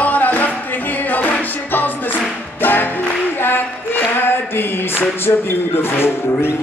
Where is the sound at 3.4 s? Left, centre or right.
Left.